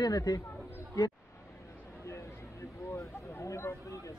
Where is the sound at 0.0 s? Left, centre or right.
Left.